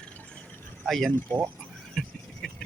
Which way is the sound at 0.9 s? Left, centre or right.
Centre.